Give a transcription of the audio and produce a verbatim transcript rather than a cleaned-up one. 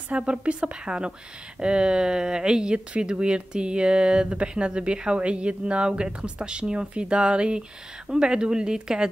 بربي سبحانه. آه عيدت في دويرتي، آه ذبحنا ذبيحة وعيدنا، وقعدت خمسطاش يوم في داري، ومن بعد وليت قاعد.